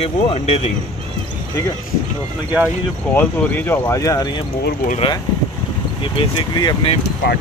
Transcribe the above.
वो अंडे देंगे, ठीक है। तो उसमें क्या ये जो कॉल्स हो रही है, जो आवाज़ें आ रही हैं, मोर बोल रहा है, ये बेसिकली अपने।